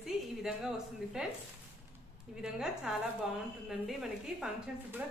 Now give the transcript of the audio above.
ఈ విధంగా వస్తుంది ఫ్రెండ్స్. ఈ విధంగా చాలా బాగుంటుందండి. మనకి ఫంక్షన్స్ కూడా.